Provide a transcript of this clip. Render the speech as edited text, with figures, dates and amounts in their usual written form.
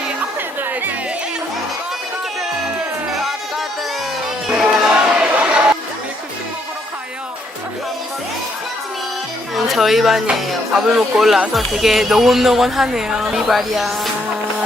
앞에들 이제 우리 급식 먹으러 가요. 저희 반이에요. 밥을 먹고 올라와서 되게 노곤노곤하네요. 우리 반이야.